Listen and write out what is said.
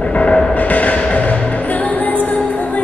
No, there's no point.